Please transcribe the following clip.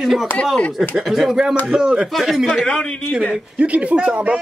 My clothes. You gonna grab my clothes? Fuck you, nigga. I don't even need that. You keep the futon, bro.